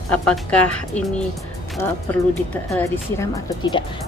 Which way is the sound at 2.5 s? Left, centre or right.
Centre.